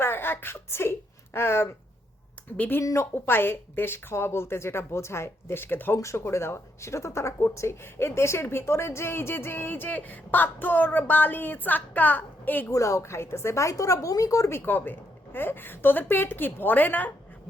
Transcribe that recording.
খাচ্ছেই বিভিন্ন উপায়ে। দেশ খাওয়া বলতে যেটা বোঝায় দেশকে ধ্বংস করে দেওয়া, সেটা তো তারা করছেই। এই দেশের ভিতরে যে এই যে পাথর, বালি, চাক্কা, এগুলাও খাইতেছে। ভাই, তোরা বমি করবি কবে? হ্যাঁ, তোদের পেট কি ভরে না?